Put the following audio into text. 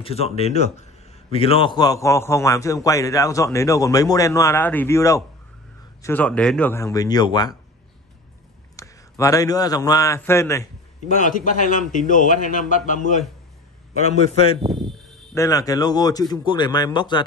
Chưa dọn đến được. Vì cái lo kho ngoài trước em quay đấy đã dọn đến đâu, còn mấy model loa đã review đâu. Chưa dọn đến được, hàng về nhiều quá. Và đây nữa là dòng loa phên này. Những bác nào thích bass 25, tín đồ bass 25, bass 30, bass 30 phên. Đây là cái logo chữ Trung Quốc này, mai em bóc ra.